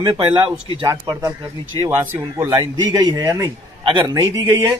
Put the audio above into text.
हमें पहला उसकी जांच पड़ताल करनी चाहिए, वहां से उनको लाइन दी गई है या नहीं। अगर नहीं दी गई है।